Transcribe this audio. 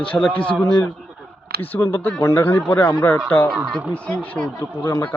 ইনশাল্লাহ কিছুক্ষণ পর ঘন্টাখানি পরে আমরা একটা উদ্যোগ নিচ্ছি, সেই উদ্যোগ মতো আমরা।